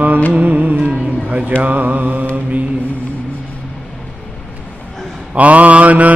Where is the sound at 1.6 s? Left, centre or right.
Right.